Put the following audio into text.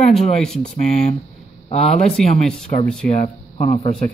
Congratulations, man. Let's see how many subscribers you have. Hold on for a second.